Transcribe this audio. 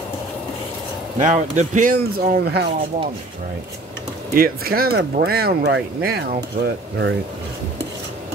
Now, it depends on how I want it, right? It's kind of brown right now, but, right.